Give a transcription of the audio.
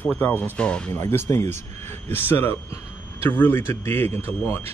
4,000 stall. I mean, like, this thing is set up to really to dig and to launch.